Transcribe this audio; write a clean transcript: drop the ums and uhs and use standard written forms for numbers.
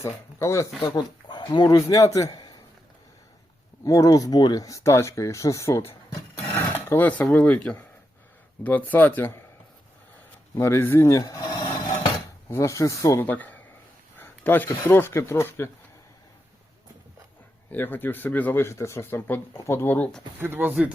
Колеса так от можу зняти. Можу в зборі з тачкою 600. Колеса великі. 20 на резині за 600. Отак. Тачка трошки-трошки. Я хотів собі залишити щось там по двору підвозити.